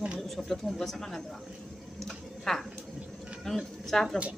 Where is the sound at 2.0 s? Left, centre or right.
Centre.